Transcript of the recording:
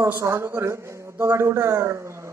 ସହଯୋଗରେ ମଦ ଗାଡ଼ି ଗୋଟେ।